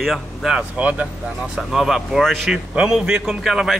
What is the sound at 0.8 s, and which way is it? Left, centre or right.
Speech, right.